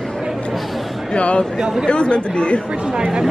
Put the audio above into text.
You all, it was meant to be.